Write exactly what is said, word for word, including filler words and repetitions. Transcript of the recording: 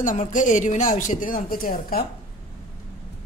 നമുക്ക് എരിവിന് ആവശ്യത്തിന് നമുക്ക് ചേർക്കാം.